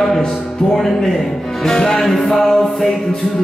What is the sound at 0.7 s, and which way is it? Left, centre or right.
A capella, centre.